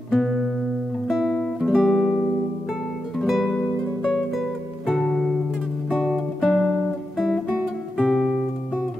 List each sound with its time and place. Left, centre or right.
1.0 s guitar: centre
1.4 s music: centre
3.2 s music: centre
4.8 s music: centre
6.4 s music: centre
7.2 s guitar: centre